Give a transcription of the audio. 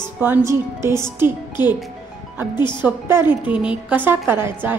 Spongy tasty cake अगदी सोप्या रीतीने कसा करायचा.